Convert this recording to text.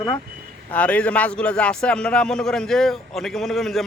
না। আর এই যে মাছগুলো যে আছে, আপনারা মনে করেন যে অনেকে মনে করেন যে।